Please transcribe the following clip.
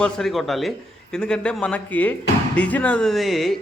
Compulsory కొట్టాలి. ఎందుకంటే మనకి డిజైన్ అనేది.